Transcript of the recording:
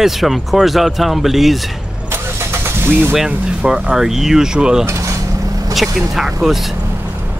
It's from Corozal Town, Belize. We went for our usual chicken tacos.